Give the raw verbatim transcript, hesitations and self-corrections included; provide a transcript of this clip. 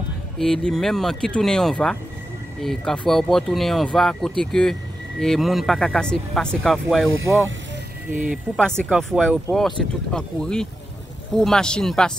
Et lui même qui tourne on va et Carrefour Aéroport tourne on va côté que et moun pas ka passer Carrefour Aéroport et pour passer Carrefour Aéroport c'est tout en courir pour machine passer.